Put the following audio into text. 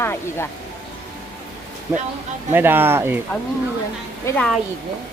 อีกอ่ะ ไม่ดาอีก เอานี่มีเลยไม่ได้อีกเนี่ย